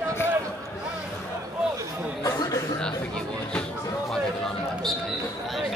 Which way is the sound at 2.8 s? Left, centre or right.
Centre.